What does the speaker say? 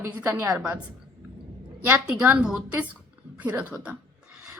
अभिजित आणि अरबाज या तिघांभोवतीच फिरत होता.